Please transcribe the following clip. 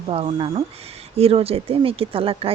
బాగున్నాను. ఈరోజైతే మీకు తలకాయ.